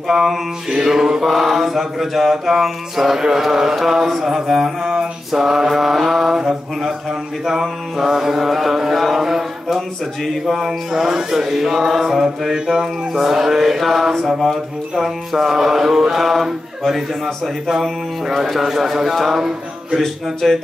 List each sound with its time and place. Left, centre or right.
0.1 s mantra: centre
1.2 s mantra: centre
7.4 s mantra: centre
9.1 s a sound: centre
10.4 s mantra: centre
16.4 s speech: centre
17.6 s mantra: centre
20.4 s mantra: centre